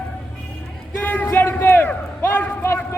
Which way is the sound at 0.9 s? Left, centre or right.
Left.